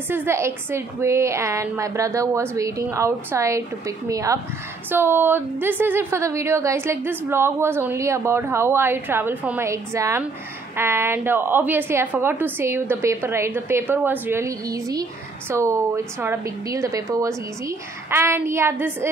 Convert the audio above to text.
This is the exit way, and my brother was waiting outside to pick me up. So this is it for the video, guys. Like, this vlog was only about how I travel for my exam, and obviously I forgot to say you the paper, right? The paper was really easy, so it's not a big deal. The paper was easy. And yeah, this